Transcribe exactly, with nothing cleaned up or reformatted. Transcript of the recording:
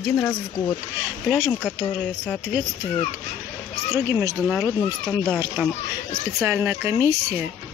Один раз в год пляжам, которые соответствуют строгим международным стандартам. Специальная комиссия.